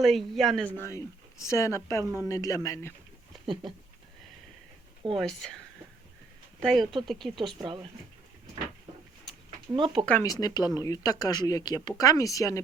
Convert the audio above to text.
Я не знаю. Це, напевно, не для мене. Ось. Та й ото такі то справи. Ну, покамість не планую. Так кажу, як є. Покамість я не